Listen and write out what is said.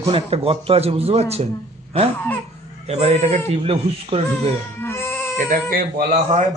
দেখুন একটা গর্ত আছে, বুঝতে পারছেন? হ্যাঁ, এবার এটাকে টিপলে হুস করে ঢুকে গেল। এটাকে বলা হয়।